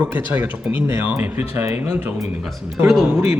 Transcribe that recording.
이렇게 차이가 조금 있네요. 네, view 차이는 조금 있는 것 같습니다. 그래도 우리.